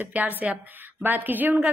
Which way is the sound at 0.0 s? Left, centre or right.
Right.